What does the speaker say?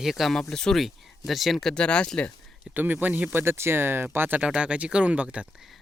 हे काम आपलं सुरू आहे. जर शेणखत जर असलं तर तुम्ही पण ही पद्धत पाचाटाव टाकायची करून बघतात.